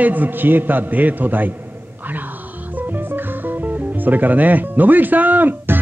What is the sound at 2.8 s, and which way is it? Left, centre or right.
Music, right.